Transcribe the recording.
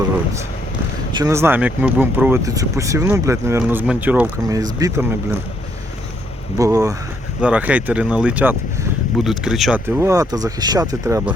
Робиться. Чи не знаємо, як ми будемо проводити цю посівну, блядь, наверно, з монтировками і з бітами, блін. Бо зараз хейтери налетять, будуть кричати: "Ва, та захищати треба".